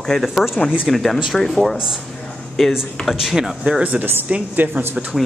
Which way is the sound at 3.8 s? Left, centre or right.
Right.